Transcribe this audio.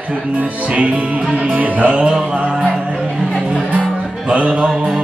Couldn't see the light, but all.